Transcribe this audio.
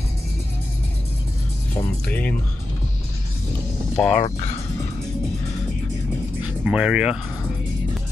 Fontaine, парк, мэрия.